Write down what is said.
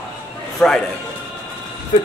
Friday.